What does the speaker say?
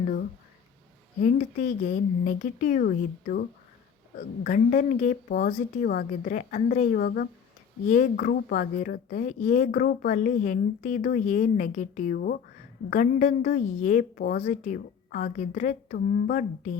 ಒಂದು ಹೆಂಡತಿಗೆ ನೆಗೆಟಿವ್ ಇದ್ದು ಗಂಡನಿಗೆ ಪಾಸಿಟಿವ್ ಆಗಿದ್ದರೆ, ಅಂದರೆ ಇವಾಗ ಎ ಗ್ರೂಪ್ ಆಗಿರುತ್ತೆ. ಎ ಗ್ರೂಪಲ್ಲಿ ಹೆಂಡತಿದು ಎ ನೆಗೆಟಿವು, ಗಂಡಂದು ಎ ಪಾಸಿಟಿವ್ ಆಗಿದ್ದರೆ ತುಂಬ.